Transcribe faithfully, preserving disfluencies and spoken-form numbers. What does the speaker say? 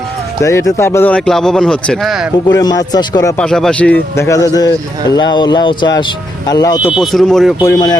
তাই এটা তো আপনাদের অনেক লাভবান হচ্ছেন। হ্যাঁ। পুকুরে মাছ চাষ করার পাশাপাশি দেখা যায় যে লাউ লাউ চাষ, আর লাউ তো প্রচুর মরি- পরিমাণে।